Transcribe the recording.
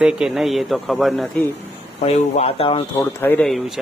કે નહીં એ તો ખબર નથી, પણ એવું વાતાવરણ થોડું થઈ રહ્યું છે.